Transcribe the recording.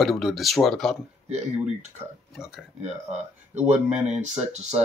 But it would destroy the cotton? Yeah, he would eat the cotton. Okay. Yeah, it wasn't many insecticides.